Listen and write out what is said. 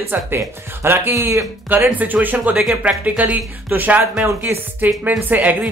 सकते हैं। हालांकि करंट सिचुएशन को देखें प्रैक्टिकली तो शायद मैं उनकी स्टेटमेंट से एग्री।